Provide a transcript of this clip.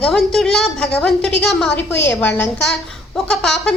భగవంతుడిలా భగవంతుడిగా మారిపోయే వాళ్ళం. ఒక పాపం.